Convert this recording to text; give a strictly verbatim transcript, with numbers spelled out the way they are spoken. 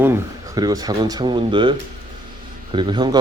문 그리고 작은 창문들 그리고 현관.